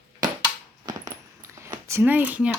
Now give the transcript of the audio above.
Ціна їхня.